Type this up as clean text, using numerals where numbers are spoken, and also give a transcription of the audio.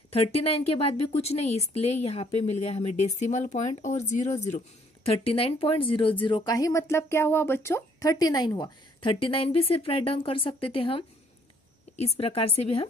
39 के बाद भी कुछ नहीं, इसलिए यहाँ पे मिल गया हमें डेसिमल पॉइंट और 0 0। 39.00 का ही मतलब क्या हुआ बच्चों, 39 हुआ। 39 भी सिर्फ राइट डाउन कर सकते थे हम, इस प्रकार से भी हम।